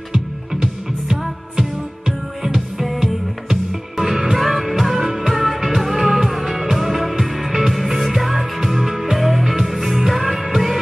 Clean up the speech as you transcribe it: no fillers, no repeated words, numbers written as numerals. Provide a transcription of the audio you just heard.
Talk till we're blue in the face. Stuck, babe, stuck with.